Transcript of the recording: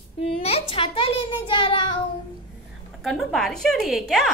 मैं छाता लेने जा रहा हूँ। कन्नू, बारिश हो रही है क्या?